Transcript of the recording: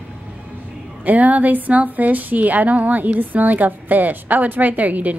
Ew, they smell fishy. I don't want you to smell like a fish. Oh, it's right there. You didn't.